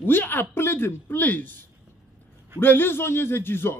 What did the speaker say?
We are pleading, please, release Onyeze Jesus.